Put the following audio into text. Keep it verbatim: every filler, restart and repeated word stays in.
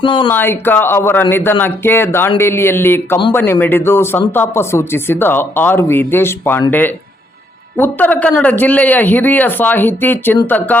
ವಿಷ್ಣು ನಾಯ್ಕ ಅವರ ನಿಧನಕ್ಕೆ ದಾಂಡೇಲಿಯಲ್ಲಿ ಕಂಬನಿ ಮಿಡಿದು ಸಂತಾಪ ಸೂಚಿಸಿದ ಆರ್ ವಿ ದೇಶಪಾಂಡೆ. ಉತ್ತರ ಕನ್ನಡ ಜಿಲ್ಲೆಯ ಹಿರಿಯ ಸಾಹಿತಿ, ಚಿಂತಕ.